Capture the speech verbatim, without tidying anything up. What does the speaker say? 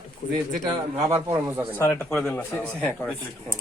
যে যেটা রাবার পরানো যাবে না। স্যার, এটা করে দেন না স্যার। হ্যাঁ, করেন।